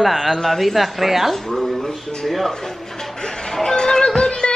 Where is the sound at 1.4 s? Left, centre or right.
Centre.